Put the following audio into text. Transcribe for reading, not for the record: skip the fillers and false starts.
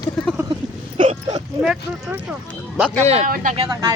Bakit?